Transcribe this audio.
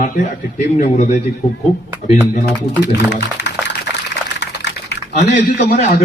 માટે આખી ટીમને હું હૃદયથી ખૂબ ખૂબ અભિનંદન આપું છું, ધન્યવાદ. અને હજુ તમારે આગળ.